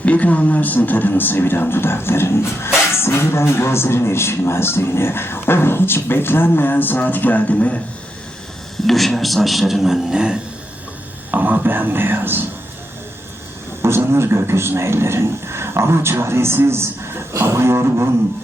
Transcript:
Bir gün anlarsın tadını sevilen dudakların, sevilen gözlerin erişilmezliğini. O hiç beklenmeyen saat geldi mi, düşer saçların önüne ama bembeyaz. Uzanır gökyüzüne ellerin ama çaresiz, ama yorgun.